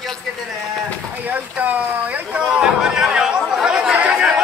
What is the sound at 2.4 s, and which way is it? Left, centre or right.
Chatter, centre.